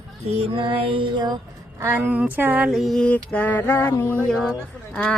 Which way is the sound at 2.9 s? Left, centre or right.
Centre.